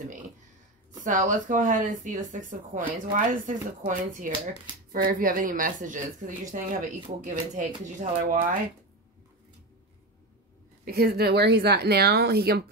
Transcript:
To me. So let's go ahead and see the Six of Coins. Why is the Six of Coins here for if you have any messages? Because you're saying you have an equal give and take. Could you tell her why? Because where he's at now, he can